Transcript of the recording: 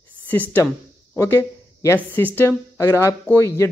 System, okay, या system अगर आपको ये।